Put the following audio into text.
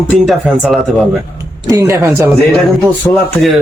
তিনটা ফ্যান চালাতে পারবে। তিনটা ফ্যান চালাতে। এটা কিন্তু সোলার থেকে।